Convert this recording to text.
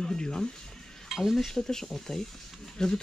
Chodziłam, ale myślę też o tej, żeby